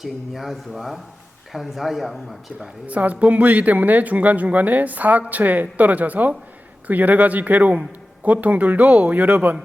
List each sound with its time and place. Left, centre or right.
0.0 s speech: centre
2.8 s a man's voice: right